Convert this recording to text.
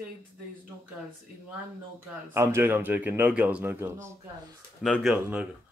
There is no girls. In one, no girls. I'm joking, I'm joking. No girls, no girls. No girls. No girls, no girls.